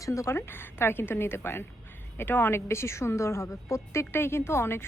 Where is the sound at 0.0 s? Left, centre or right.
Left.